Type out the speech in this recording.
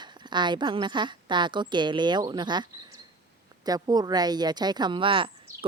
อายบ้างนะคะ ตาก็แก่แล้วนะคะ จะพูดอะไรอย่าใช้คำว่า